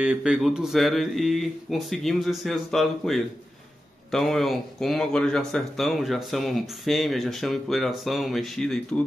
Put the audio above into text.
Pegou do zero e conseguimos esse resultado com ele. Então, como agora já acertamos, já chama fêmea, já chama empoeiração, mexida e tudo.